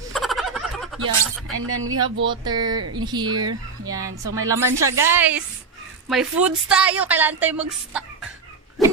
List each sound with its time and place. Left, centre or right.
0.1 s fowl: centre
1.5 s speech: right
2.4 s a woman's voice: centre
2.8 s speech: right
3.1 s a woman's voice: centre
8.8 s dog: centre